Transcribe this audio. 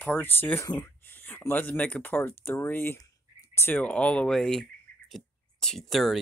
Part 2. I'm about to make a part 3 to all the way to 30.